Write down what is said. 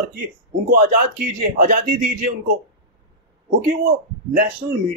की उनको आज़ाद कीजिए, आज़ादी दीजिए उनको, क्योंकि वो नेशनल मीडिया।